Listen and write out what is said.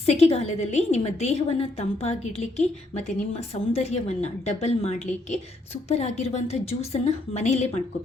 ಸೆಕೆಗಾಲದಲ್ಲಿ ನಿಮ್ಮ ದೇಹವನ್ನು ತಂಪಾಗಿಡಲಿಕ್ಕೆ ಮತ್ತು ನಿಮ್ಮ ಸೌಂದರ್ಯವನ್ನು ಡಬಲ್ ಮಾಡಲಿಕ್ಕೆ ಸೂಪರ್ ಆಗಿರುವಂಥ ಜ್ಯೂಸನ್ನು ಮನೆಯಲ್ಲೇ ಮಾಡ್ಕೋಬೇಕು.